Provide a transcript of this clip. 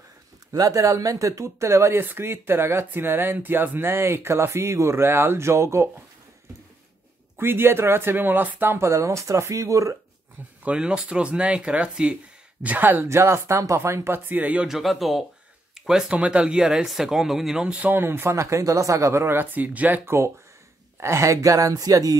Lateralmente tutte le varie scritte, ragazzi, inerenti a Snake, alla figure e al gioco. Qui dietro, ragazzi, abbiamo la stampa della nostra figure con il nostro Snake, ragazzi. Già la stampa fa impazzire. Io ho giocato questo Metal Gear, è il secondo, quindi non sono un fan accanito della saga, però, ragazzi, Gecko è garanzia di